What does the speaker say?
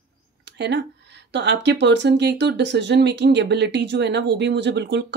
है ना। तो आपके पर्सन की एक तो decision making ability जो है ना वो भी मुझे बिल्कुल।